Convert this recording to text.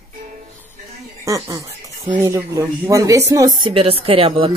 Не люблю. Вон весь нос себе раскорябала.